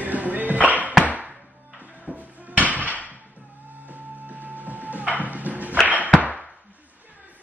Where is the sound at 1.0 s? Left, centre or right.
Right.